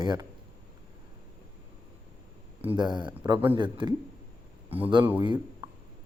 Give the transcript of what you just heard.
பெயர். இந்த பிரபஞ்சத்தில் முதல் உயிர்.